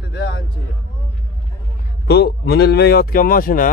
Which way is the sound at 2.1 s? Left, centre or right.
Left.